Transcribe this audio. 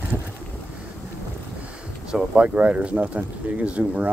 So a bike rider is nothing. You can zoom around.